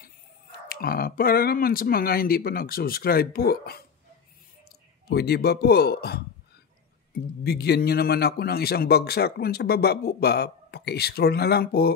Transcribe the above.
Para naman sa mga hindi pa nag-subscribe po, pwede ba po bigyan nyo naman ako ng isang bagsak doon sa baba po ba? Paki-scroll na lang po.